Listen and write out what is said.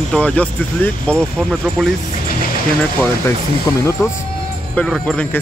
A Justice League Battle for Metropolis tiene 45 minutos, pero recuerden que